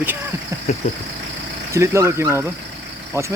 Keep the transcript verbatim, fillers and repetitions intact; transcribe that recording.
Kilitle bakayım abi. Açmaya.